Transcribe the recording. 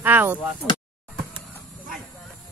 Out.